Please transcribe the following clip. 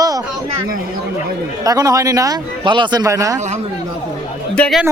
এখনো হয়নি না? ভালো আছেন ভাই? না দেখেন।